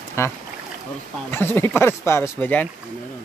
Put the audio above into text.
Ha? Paros-paros. May paros-paros ba dyan? Meron.